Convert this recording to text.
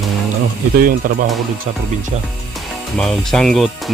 Ano, ito yung trabaho ko doon sa probinsya. Magsanggot.